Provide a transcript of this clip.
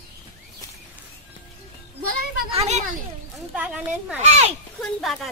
বল আমি বাগানের মালিক। আমি বাগানের মালিক। কোন বাগান?